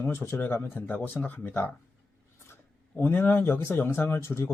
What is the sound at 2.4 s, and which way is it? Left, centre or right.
Speech, left.